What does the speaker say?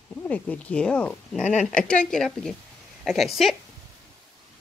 What a good girl. No, no, no, don't get up again. Okay, sit.